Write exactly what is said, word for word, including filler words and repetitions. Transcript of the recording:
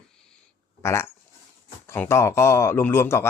ไปละ ของต่อก็รวมๆต่อก็